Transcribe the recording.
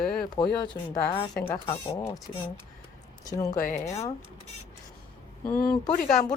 보여준다 생각하고 지금 주는 거예요. 뿌리가 물.